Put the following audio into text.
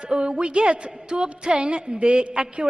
We get to obtain the accurate.